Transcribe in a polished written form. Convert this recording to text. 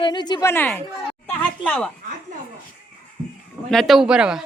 रेणूची पण आहे. हात लावा. नाही तर उभं राहा.